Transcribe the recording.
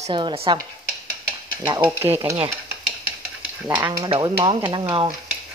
Sơ là xong, là ok cả nhà. Là ăn nó đổi món cho nó ngon.